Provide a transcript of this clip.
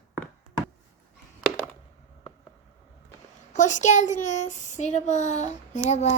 Hoş geldiniz. Merhaba. Merhaba.